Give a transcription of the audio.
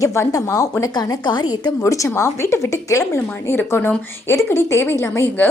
இங்க வந்தமா உனக்கான காரியத்தை முடிச்சமா வீட்டை விட்டு கிளம்பலமான்னு இருக்கணும். எதுக்கடி தேவையில்லாம எங்க